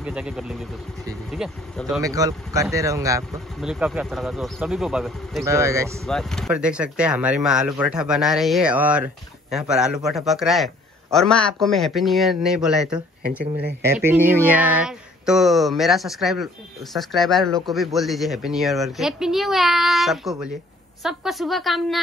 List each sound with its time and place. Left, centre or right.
0.0 s speech: centre
13.4 s speech: right
13.8 s speech: centre